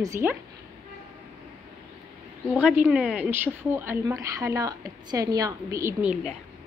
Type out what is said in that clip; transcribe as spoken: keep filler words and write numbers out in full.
مزيان، وغادي نشوفوا المرحلة الثانية بإذن الله.